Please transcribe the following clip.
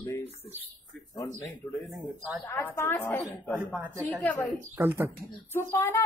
नहीं, टुडे नहीं, आज 5 है। ठीक है भाई, कल तक छुपाना।